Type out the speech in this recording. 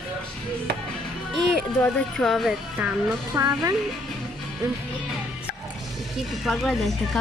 I dodat ću ove tamno plave. Ekipi, pogledajte.